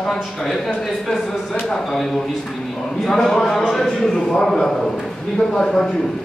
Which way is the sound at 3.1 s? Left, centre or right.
Centre.